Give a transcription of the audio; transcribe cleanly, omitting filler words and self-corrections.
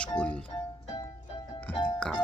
School.